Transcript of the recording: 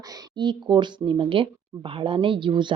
ಈ ಕೋರ್ಸ್ ನಿಮಗೆ ಬಹಳನೇ ಯೂಸ್.